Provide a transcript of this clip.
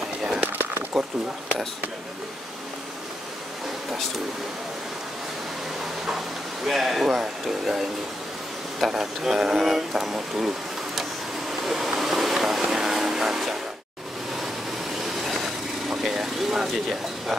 Saya ukur dulu, tes dulu. Waduh ya, ini ntar ada tamu dulu. Banyak kaca. Oke ya, lanjut ya.